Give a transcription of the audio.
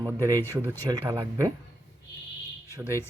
মধ্যে এই শুধু ছেলটা লাগবে, শুধু এই।